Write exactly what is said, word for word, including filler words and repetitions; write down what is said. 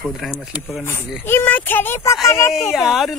खोद रहे हैं मछली पकड़ने के लिए। ये मछली पकड़ रहे थे। यार।